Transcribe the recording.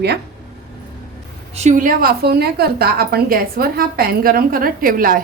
शिवल्या वाफवण्याकरता आपण गॅसवर हा पॅन गरम करत ठेवला आहे.